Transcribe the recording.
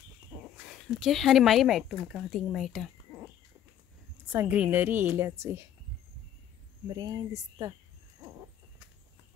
Okay, आनी मागीर मेळटा तुमकां, थिंग मेळटा. ग्रिनरी येयल्या चोय, बरें दिसता.